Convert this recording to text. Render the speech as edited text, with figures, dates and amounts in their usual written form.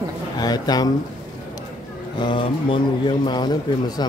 ហើយតាមមុនយើងមកហ្នឹងពីម្សិល។